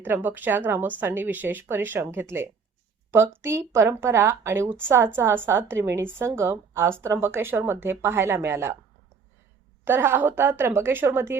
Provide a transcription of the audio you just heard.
त्र्यंबकच्या ग्रामस्थांनी विशेष परिश्रम घेतले. भक्ती, परंपरा आणि उत्साहाचा असा त्रिवेणी संगम आज त्र्यंबकेश्वरमध्ये पाहायला मिळाला. तर हा होता त्र्यंबकेश्वरमधील.